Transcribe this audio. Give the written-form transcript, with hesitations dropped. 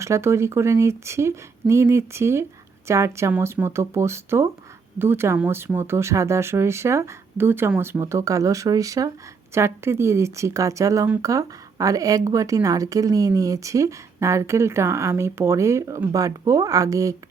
মশলা তৈরি করে নিচ্ছি। নিয়ে নিচ্ছি 4 চামচ মতো পোস্ত, 2 চামচ মতো সাদা সরিষা, 2 চামচ মতো কালো সরিষা, 4টে দিয়ে দিচ্ছি কাঁচা লঙ্কা আর 1 বাটি নারকেল নিয়ে নিয়েছি। নারকেলটা আমি পরে বাটবো, আগে।